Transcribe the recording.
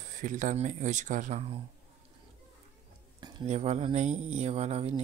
Filter में use कर रहा हूँ। ये वाला नहीं, ये वाला भी नहीं।